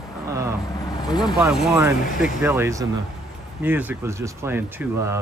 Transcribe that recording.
We went by one, Big Billy's, and the music was just playing too loud.